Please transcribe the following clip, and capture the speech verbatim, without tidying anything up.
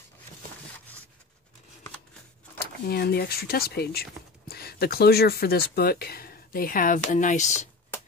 And the extra test page. The closure for this book, they have a nice